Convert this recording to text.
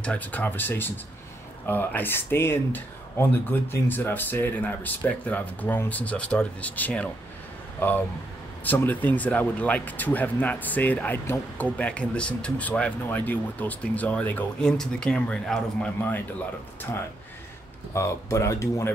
Types of conversations. I stand on the good things that I've said, and I respect that I've grown since I've started this channel. Some of the things that I would like to have not said, I don't go back and listen to, so I have no idea what those things are. They go into the camera and out of my mind a lot of the time. But I do want